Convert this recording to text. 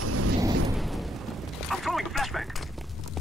I'm throwing a flashbang.